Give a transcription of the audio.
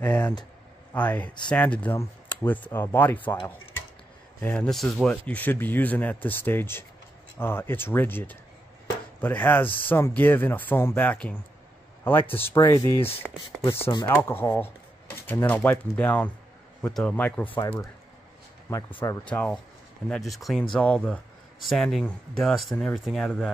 And I sanded them with a body file. And this is what you should be using at this stage. It's rigid, but it has some give in a foam backing. I like to spray these with some alcohol, and then I'll wipe them down with the microfiber towel, and that just cleans all the sanding dust and everything out of